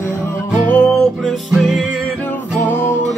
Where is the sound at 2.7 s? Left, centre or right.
Left.